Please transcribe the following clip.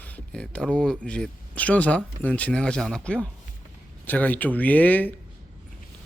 예, 따로 이제 수전사는 진행하지 않았고요. 제가 이쪽 위에